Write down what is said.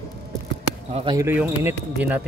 Nakakahilo yung init, hindi natin.